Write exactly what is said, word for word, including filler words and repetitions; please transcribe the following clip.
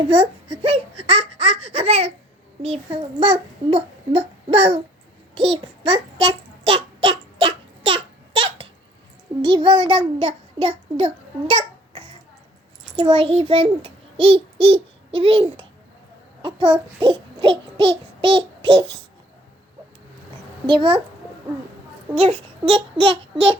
For apple, A, A, apple. B for ball, B, B, ball. C for cat, cat, cat, cat, cat, cat. D for dog, D, D, D, duck. E for elephant, E, E, elephant. F for fish, fish, fish, fish, fish. D for gift, G, G, G.